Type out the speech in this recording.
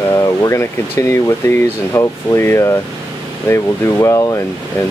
We're going to continue with these, and hopefully they will do well and